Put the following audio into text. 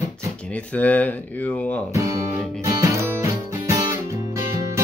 Take anything you want from me.